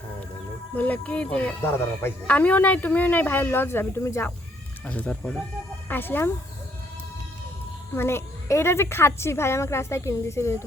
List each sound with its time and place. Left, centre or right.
0.8 s speech: left
1.6 s a woman's voice: left
2.2 s speech: left
4.9 s speech: centre
5.9 s speech: left
7.9 s a woman's voice: left